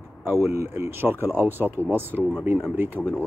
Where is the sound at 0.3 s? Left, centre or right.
Right.